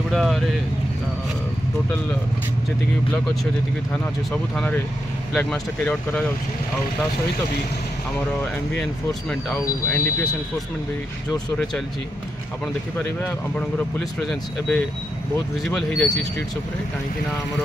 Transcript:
ଝାରସୁଗୁଡ଼ାରେ ଟୋଟାଲ ଯେତିକି ବ୍ଲକ୍ ଅଛି, ଯେତିକି ଥାନା ଅଛି, ସବୁ ଥାନାରେ ଫ୍ଲାଗ ମାର୍ଚ୍ଚଟା କ୍ୟାରି ଆଉଟ୍ କରାଯାଉଛି। ଆଉ ତା ସହିତ ବି ଆମର MV enforcement ଆଉ NDPS enforcement ବି ଜୋରସୋରରେ ଚାଲିଛି। ଆପଣ ଦେଖିପାରିବେ, ଆପଣଙ୍କର ପୁଲିସ ପ୍ରେଜେନ୍ସ ଏବେ ବହୁତ ଭିଜିବଲ୍ ହେଇଯାଇଛି ଷ୍ଟ୍ରିଟ୍ସ ଉପରେ, କାହିଁକିନା ଆମର।